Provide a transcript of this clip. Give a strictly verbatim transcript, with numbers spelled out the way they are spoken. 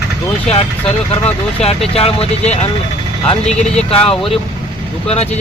दोनशे आठ सर्वे क्रमांक दोनशे अठ्ठेचाळमध्ये जे अन अनलिगली जे का वरी दुकानाचे.